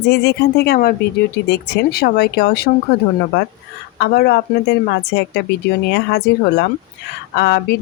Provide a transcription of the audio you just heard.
যে যেখান থেকে আমার ভিডিওটি দেখছেন সবাইকে অসংখ্য ধন্যবাদ। আবারও আপনাদের মাঝে একটা ভিডিও নিয়ে হাজির হলাম।